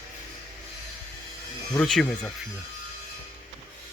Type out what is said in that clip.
Wrócimy za chwilę.